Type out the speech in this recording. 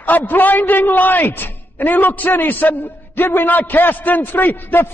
A blinding light. And he looks in, he said, did we not cast in three? The